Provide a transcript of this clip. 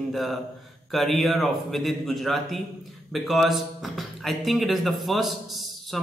The career of Vidit Gujrathi, because I think it is the first